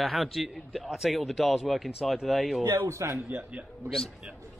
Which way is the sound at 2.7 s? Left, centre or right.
Right.